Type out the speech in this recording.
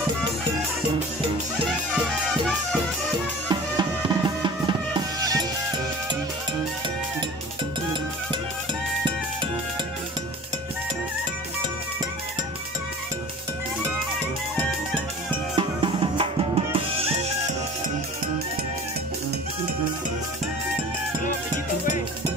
(no speech)